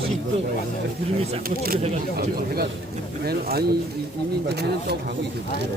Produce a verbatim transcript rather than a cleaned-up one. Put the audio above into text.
구름이 싹 거치고 해가 해가 해는 아니 이미 이제 해는 떠 가고 있거든요.